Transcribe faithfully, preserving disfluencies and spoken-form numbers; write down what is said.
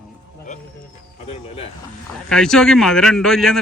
കഴിച്ചു നോക്കി, മധുരം ഉണ്ടോ ഇല്ലെന്ന്.